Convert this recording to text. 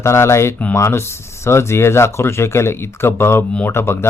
तलावाला एक माणूस सहज ये जा करू शकेल इतकं मोठं भगदाड.